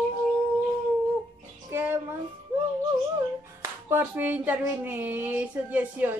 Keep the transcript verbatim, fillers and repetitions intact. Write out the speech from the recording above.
¿Qué más? Por fin terminé dieciocho.